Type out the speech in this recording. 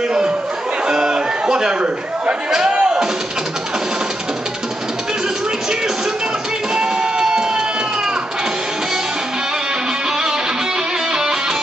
Whatever. This is Reduced to Nothing!